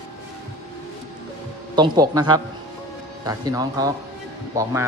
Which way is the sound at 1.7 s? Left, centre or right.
Centre.